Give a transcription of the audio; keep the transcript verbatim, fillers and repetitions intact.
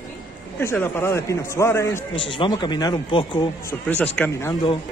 Esa es la parada de Pino Suárez. Entonces vamos a caminar un poco, sorpresas caminando.